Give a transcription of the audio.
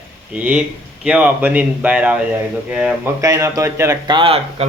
કે એ કેવા બનીને બહાર આવે છે. તો કે મકાઈના તો અત્યારે કાળા.